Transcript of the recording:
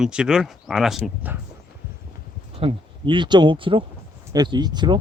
남지를 않았습니다. 한 1.5km 에서 2km?